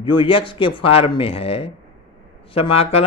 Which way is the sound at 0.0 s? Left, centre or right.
Left.